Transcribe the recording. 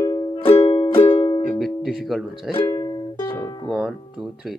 यो bit difficult हुन्छ है। सो 1 2 3।